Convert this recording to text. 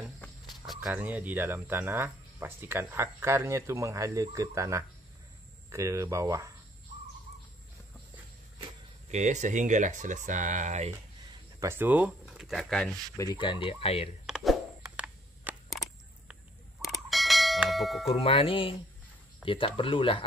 Akarnya di dalam tanah. Pastikan akarnya tu menghala ke tanah, ke bawah. Okey, sehinggalah selesai. Lepas tu kita akan berikan dia air. Pokok kurma ni dia tak perlulah.